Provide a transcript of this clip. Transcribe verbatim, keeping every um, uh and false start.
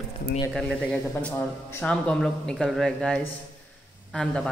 करनी है कर लेते गाइस अपन। और शाम को हम लोग निकल रहे हैं गाइस अहमदाबाद।